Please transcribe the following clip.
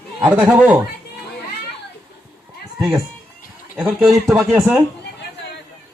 আরো দেখাবো? ঠিক আছে। এখন কেউ নৃত্য বাকি আছে?